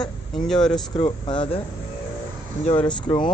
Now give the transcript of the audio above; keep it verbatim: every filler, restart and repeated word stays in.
இங்கே ஒரு ஸ்க்ரூ, அதாவது இங்கே ஒரு ஸ்க்ரூவும்.